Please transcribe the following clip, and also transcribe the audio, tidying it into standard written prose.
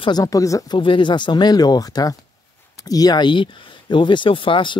Fazer uma pulverização melhor, tá? E aí eu vou ver se eu faço.